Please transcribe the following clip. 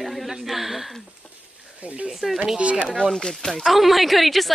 Thank you. I need to get one good photo. Oh my god, he just